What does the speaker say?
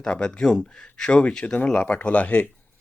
ताब्यात घेऊन शवविच्छेदनाला पाठवला आहे.